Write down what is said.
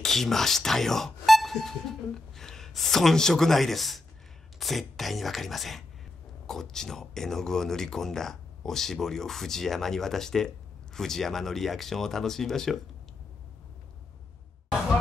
来ましたよ。遜色ないです。絶対にわかりません。こっちの絵の具を塗り込んだおしぼりを藤山に渡して、藤山のリアクションを楽しみましょう。